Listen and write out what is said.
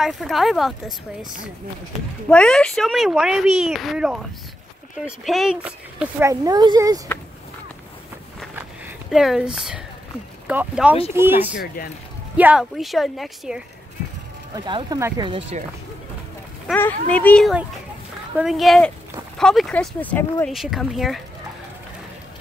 I forgot about this place. Why are there so many wannabe Rudolphs? Like there's pigs with red noses. There's donkeys. We should come back here again. Yeah, we should next year. Like, I would come back here this year. Maybe like when we get probably Christmas, everybody should come here.